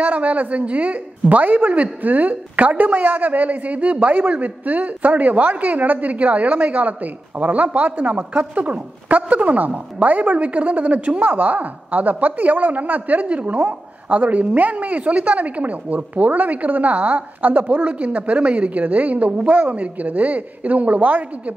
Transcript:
நேரம் வேலை செஞ்சு பைபிள் வித்து, கடுமையாக வேலை செய்து பைபிள் வித்து தன்னுடைய வாழ்க்கையை நடத்தியிருக்கிறார் இளமை காலத்தை. அவரெல்லாம் பார்த்து நாம கத்துக்கணும். நாம பைபிள் விற்கிறதுன்றது என்ன சும்மாவா? அதை பத்தி எவ்வளவு நன்னா தெரிஞ்சிருக்கணும், அதனுடைய மேன்மையை சொல்லித்தானே விற்க முடியும். ஒரு பொருளை விற்கிறதுனா அந்த பொருளுக்கு இந்த பெருமை இருக்கிறது, இந்த உபயோகம் இருக்கிறது, இது உங்கள் வாழ்க்கைக்கு.